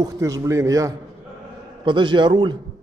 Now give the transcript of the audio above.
Ух ты ж, блин, я... Подожди, а руль?